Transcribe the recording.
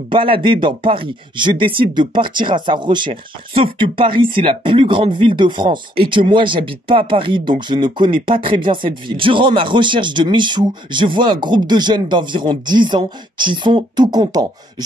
Balader dans Paris, je décide de partir à sa recherche. Sauf que Paris, c'est la plus grande ville de France. Et que moi, j'habite pas à Paris, donc je ne connais pas très bien cette ville. Durant ma recherche de Michou, je vois un groupe de jeunes d'environ 10 ans qui sont tout contents.